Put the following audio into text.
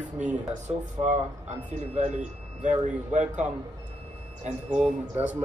Me. So far, I'm feeling very, very welcome and home. That's.